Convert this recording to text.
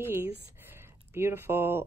These beautiful